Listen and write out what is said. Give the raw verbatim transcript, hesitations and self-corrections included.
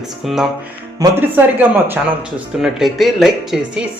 తెలుసుకుందాం. మొదటిసారిగా మా ఛానల్ చూస్తున్నట్లయితే లైక్ చేసి.